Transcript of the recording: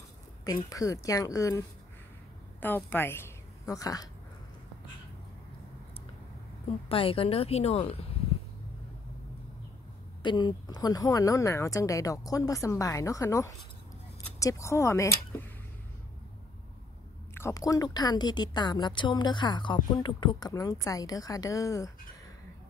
เป็นพืชอย่างอื่นต่อไปเนาะค่ะ อุ้มไปก่อนเด้อพี่น้อง เป็นฮ้อนๆ หนาวๆ จั่งใดดอก คนบ่สำบายเนาะค่ะเนาะ เจ็บคอแหม ขอบคุณทุกท่านที่ติดตามรับชมเด้อค่ะ ขอบคุณทุกๆ กำลังใจเด้อค่ะเด้อ